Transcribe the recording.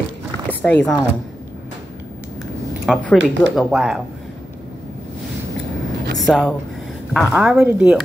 It stays on a pretty good little while. So I already did